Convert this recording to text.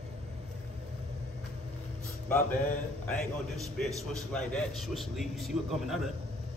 My bad. I ain't gonna disrespect Swisher like that. Swisher League, you see what coming out of it.